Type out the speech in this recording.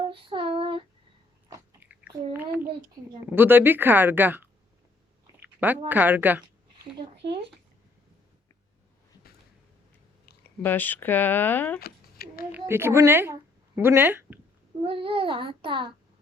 Sana dökeceğim. Bu da bir karga. Bak karga. Dökeyim. Başka? Peki bu ne? Bu ne? Bu da ata.